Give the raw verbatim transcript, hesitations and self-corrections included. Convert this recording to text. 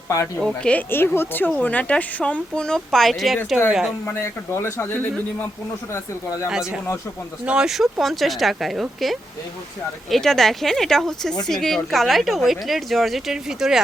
Party. ওকে, এই হচ্ছে ওনাটা, সম্পূর্ণ পার্টি একটা। একদম মানে একটা ডলে সাজাইলে মিনিমাম পনেরোশো টাকা সেল করা যায়, আমরা দিব নয়শো পঞ্চাশ। নয়শো পঞ্চাশ টাকায়। ওকে, এই হচ্ছে আরেকটা। এটা দেখেন, এটা হচ্ছে sea green colour, এটা ওয়েটলেট জর্জেটের ভিতরে।